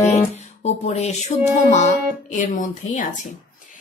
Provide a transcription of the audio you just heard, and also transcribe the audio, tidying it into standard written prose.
ওপরে শুদ্ধ মা এর মধ্যেই আছে।